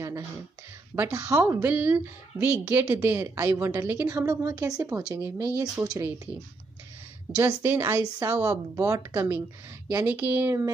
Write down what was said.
जाना है। But how will we get there, I wonder. लेकिन हम लोग वहाँ कैसे पहुँचेंगे, मैं ये सोच रही थी। Just then I saw a boat coming, यानी कि मैं।